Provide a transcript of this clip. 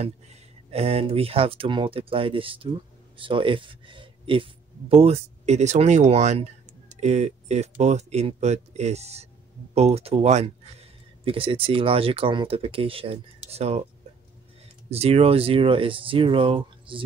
And we have to multiply these two. So if both, it is only 1 if both input is both 1, because it's a logical multiplication. So 0 0 is 0,